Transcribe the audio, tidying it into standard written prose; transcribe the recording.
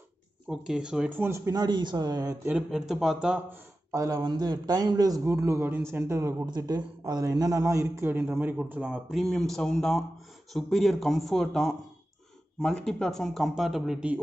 Okay, so headphones பின்னாடி எடுத்து பார்த்தா அதில் வந்து timeless good look அப்படின்னு சென்டரில் கொடுத்துட்டு அதில் என்னென்னலாம் இருக்குது அப்படின்ற மாதிரி கொடுத்துருக்காங்க. ப்ரீமியம் சவுண்டாக, சுப்பீரியர் கம்ஃபர்ட்டாக, multi platform compatibility.